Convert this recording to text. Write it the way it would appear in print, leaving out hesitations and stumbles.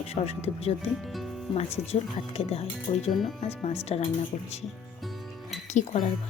সরস্বতী পুজোর দিন মাছের ঝোল ভাত খেতে হয়, ওই জন্য আজ মাছটা রান্না করছি। আর কী করার?